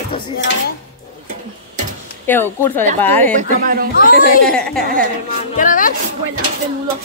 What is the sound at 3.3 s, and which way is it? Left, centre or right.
Speech, right.